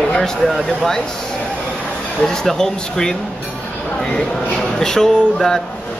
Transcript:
Here's the device. This is the home screen. Okay. To show that